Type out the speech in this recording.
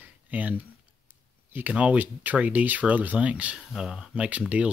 And you can always trade these for other things. Make some deals.